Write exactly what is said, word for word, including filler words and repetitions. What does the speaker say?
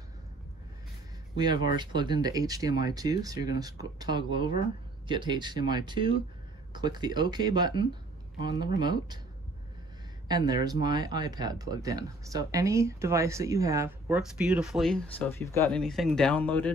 We have ours plugged into H D M I two, so you're gonna toggle over, get to H D M I two, click the OK button on the remote, and there's my iPad plugged in. So any device that you have works beautifully. So if you've got anything downloaded,